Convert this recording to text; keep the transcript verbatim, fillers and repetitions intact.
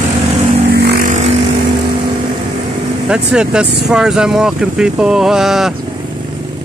That's it. That's as far as I'm walking, people. Uh,